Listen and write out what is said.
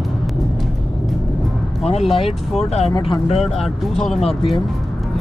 On a light foot, I'm at 100 at 2000 RPM.